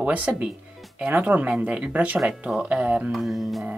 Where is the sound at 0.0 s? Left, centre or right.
Right.